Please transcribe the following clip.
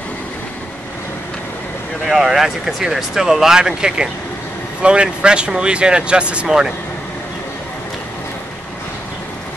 Here they are, and as you can see, they're still alive and kicking. Flown in fresh from Louisiana just this morning.